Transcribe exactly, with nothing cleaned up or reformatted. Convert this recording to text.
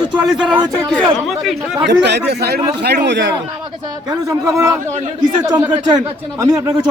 চুয়াল্লিশ ধারা রয়েছে কিসের? साइड में साइड में हो जाएगा। কেন চমকাবো না? কিসের চমকাচ্ছেন? আমি আপনাকে।